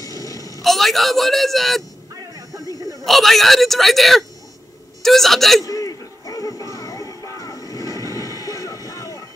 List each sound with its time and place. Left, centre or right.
0.0 s a sound: left
0.6 s a man's voice: centre
2.6 s speech: left
3.0 s a man's voice: centre
5.6 s music: left
7.9 s train: left
8.3 s vehicle: right
8.5 s vehicle: left